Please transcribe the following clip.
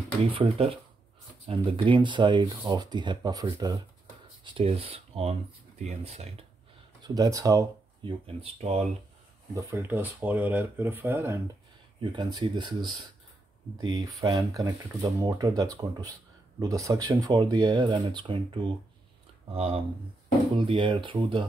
Prefilter, and the green side of the HEPA filter stays on the inside. So that's how you install the filters for your air purifier. And you can see this is the fan connected to the motor that's going to do the suction for the air, and it's going to pull the air through the